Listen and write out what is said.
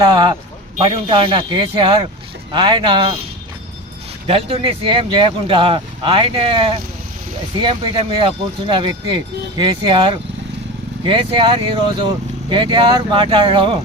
పడి ఉంటాడన్న కేసీఆర్ ఆయన దళితుడిని సీఎం చేయకుండా ఆయనే సీఎం పీఠం మీద కూర్చున్న వ్యక్తి కేసీఆర్. కేసీఆర్ ఈరోజు కేటీఆర్ మాట్లాడడం.